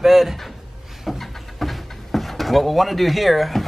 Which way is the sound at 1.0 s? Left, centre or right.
Centre.